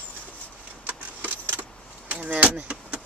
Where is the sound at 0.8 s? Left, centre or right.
Right.